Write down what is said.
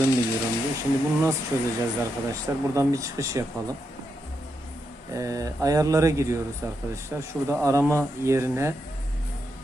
Bir durumdu. Şimdi bunu nasıl çözeceğiz arkadaşlar? Buradan bir çıkış yapalım. Ayarlara giriyoruz arkadaşlar. Şurada arama yerine.